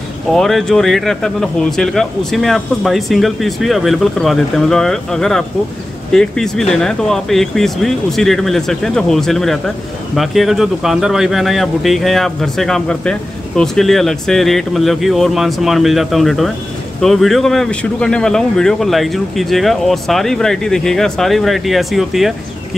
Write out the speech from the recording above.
और जो रेट रहता है मतलब होलसेल का, उसी में आपको भाई सिंगल पीस भी अवेलेबल करवा देते हैं। मतलब अगर आपको एक पीस भी लेना है तो आप एक पीस भी उसी रेट में ले सकते हैं जो होलसेल में रहता है। बाकी अगर जो दुकानदार भाई बहन है या बुटीक है या आप घर से काम करते हैं तो उसके लिए अलग से रेट मतलब कि और मान सम्मान मिल जाता है उन रेटों में। तो वीडियो को मैं शुरू करने वाला हूँ, वीडियो को लाइक जरूर कीजिएगा और सारी वैरायटी देखिएगा। सारी वैरायटी ऐसी होती है कि